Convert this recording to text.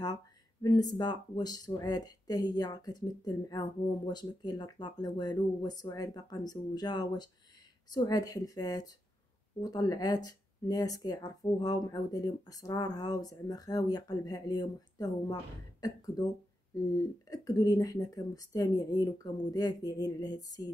بالنسبة واش سعاد حتى هي كتمثل معاهم، واش ما كاين لا طلاق لا والو، واش سعاد باقا مزوجه، واش سعاد حلفات وطلعات ناس كيعرفوها ومعاوده لهم اسرارها وزعما خاوية قلبها عليهم، وحتى هما أكدوا لينا حنا كمستمعين وكمدافعين على هاد السيد.